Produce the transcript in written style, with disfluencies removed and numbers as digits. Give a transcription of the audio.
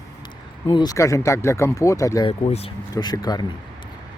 Ну, скажімо так, для компота, для якогось, то шикарно.